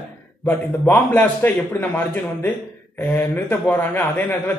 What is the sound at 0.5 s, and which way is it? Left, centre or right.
A man's voice, left.